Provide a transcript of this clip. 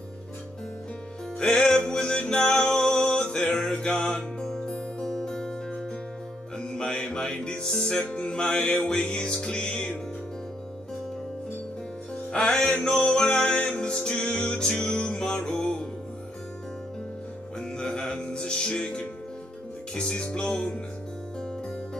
They've withered now, they're gone, and my mind is set and my way is clear. I know what I must do tomorrow, when the hands are shaken, the kiss is blown.